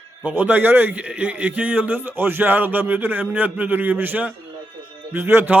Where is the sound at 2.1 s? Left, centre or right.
Right.